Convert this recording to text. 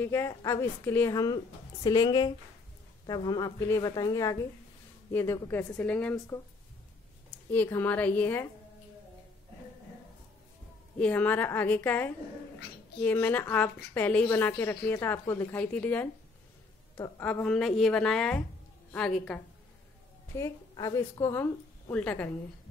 ठीक है, अब इसके लिए हम सिलेंगे, तब हम आपके लिए बताएंगे आगे। ये देखो कैसे सिलेंगे हम इसको। एक हमारा ये है, ये हमारा आगे का है। ये मैंने आप पहले ही बना के रख लिया था, आपको दिखाई थी डिजाइन। तो अब हमने ये बनाया है आगे का, ठीक। अब इसको हम उल्टा करेंगे।